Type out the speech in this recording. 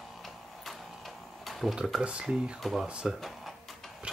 Plotr kreslí, chová se.